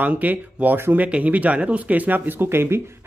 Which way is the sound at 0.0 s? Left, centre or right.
Right.